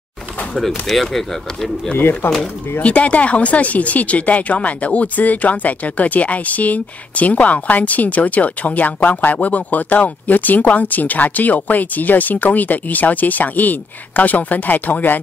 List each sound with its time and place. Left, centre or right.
0.6 s speech: centre
2.0 s speech: left
2.8 s speech: left